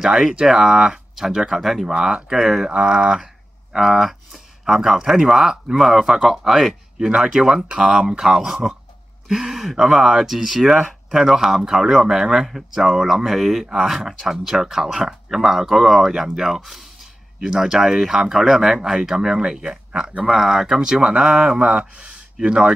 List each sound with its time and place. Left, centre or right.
0.0 s speech: centre
1.9 s speech: centre
2.7 s speech: centre
7.1 s speech: centre